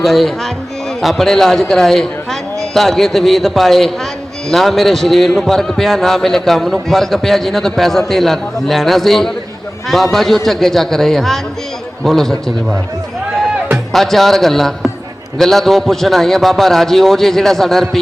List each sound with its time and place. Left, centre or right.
0.0 s a man's voice: centre
13.9 s a man's voice: centre